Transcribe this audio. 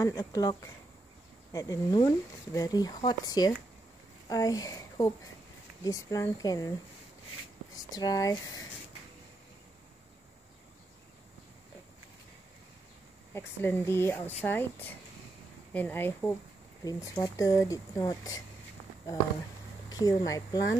1 o'clock at the noon. It's very hot here. I hope this plant can strive excellently outside, and I hope Flintts water did not kill my plant.